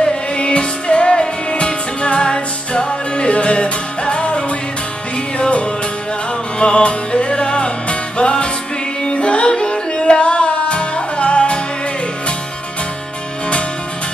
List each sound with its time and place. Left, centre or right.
0.1 s music: left
5.4 s music: left